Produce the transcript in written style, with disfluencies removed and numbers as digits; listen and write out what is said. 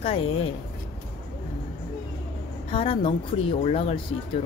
가에 파란 넝쿨이 올라갈 수 있도록.